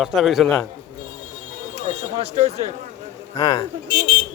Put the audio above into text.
10টা কইছো না? 105টা হয়েছে। হ্যাঁ।